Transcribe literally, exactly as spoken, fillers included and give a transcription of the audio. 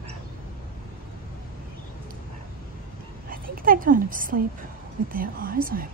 I think they kind of sleep with their eyes open.